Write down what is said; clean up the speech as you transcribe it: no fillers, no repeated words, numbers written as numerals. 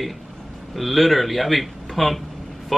Literally, I be pumped.